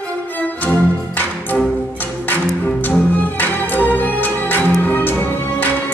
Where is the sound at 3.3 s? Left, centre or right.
Left.